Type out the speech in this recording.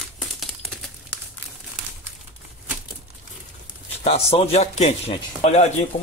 Estação de ar quente, gente. Olha olhadinha como